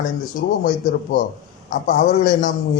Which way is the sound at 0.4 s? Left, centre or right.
Left.